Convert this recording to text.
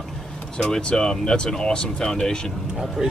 So it's that's an awesome foundation. I appreciate.